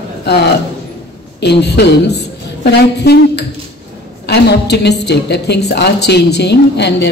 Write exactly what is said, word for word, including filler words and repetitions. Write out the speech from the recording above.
Uh, in films, but I think I'm optimistic that things are changing and there.